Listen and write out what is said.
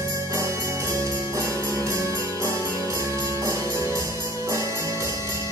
(no speech)